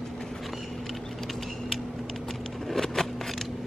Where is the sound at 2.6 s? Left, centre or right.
Centre.